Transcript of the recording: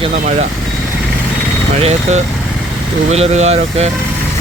മഴയത്ത് ടൂ വീലറുകാരൊക്കെ.